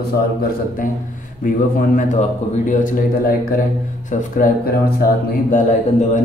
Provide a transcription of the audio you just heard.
Solve कर सकते हैं वीवो फ़ोन में। तो आपको वीडियो अच्छी लगी तो लाइक करें, सब्सक्राइब करें और साथ में ही बेल आइकन दबाएं।